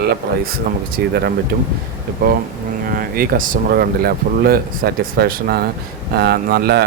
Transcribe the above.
Price നമുക്ക് ചെയ്തു തരാൻ പറ്റും. ഇപ്പോൾ ഈ കസ്റ്റമർ കണ്ടില്ല, ഫുള്ള് സാറ്റിസ്ഫാക്ഷനാണ്. നല്ല.